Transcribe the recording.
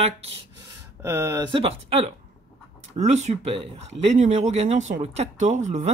C'est parti. Alors, le super. Les numéros gagnants sont le 14, le